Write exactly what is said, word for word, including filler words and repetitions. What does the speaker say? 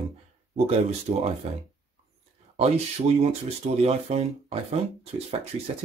We'll go restore iPhone. Are you sure you want to restore the iPhone, iPhone to its factory settings?